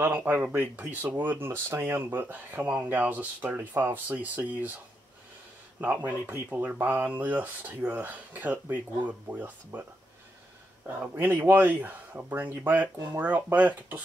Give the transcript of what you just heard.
I don't have a big piece of wood in the stand, but come on guys, it's 35 cc's. Not many people are buying this to cut big wood with, but anyway, I'll bring you back when we're out back at the